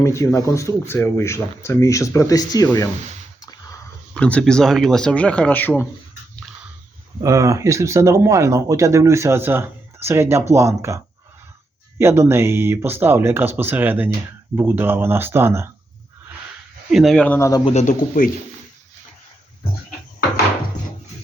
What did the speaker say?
Примітивна конструкція вийшла. Це ми її зараз протестуємо. В принципі, загорілася вже хорошо. Якщо все нормально, от я дивлюся, оця середня планка. Я до неї її поставлю, якраз посередині брудера вона стане. І, мабуть, треба буде докупити.